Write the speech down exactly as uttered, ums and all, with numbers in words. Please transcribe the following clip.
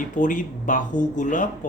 বিপরীত বাহুগুলা।